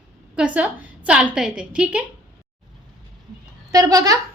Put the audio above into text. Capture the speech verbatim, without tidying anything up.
कसं चालतंय ते. ठीक आहे, तर बघा.